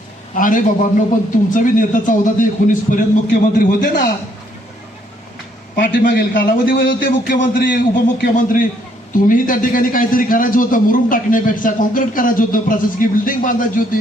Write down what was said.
अरे बाबांनो, पण तुमचं बी नेता 14 ते 19 पर्यंत मुख्यमंत्री होते ना, पाठीमागील कालावधीमध्ये होते मुख्यमंत्री, उपमुख्यमंत्री. तुम्ही त्या ठिकाणी काहीतरी करायचं होतं, मुरुम टाकण्यापेक्षा कॉन्क्रीट करायचं होतं, प्रशासकीय बिल्डिंग बांधायची होती.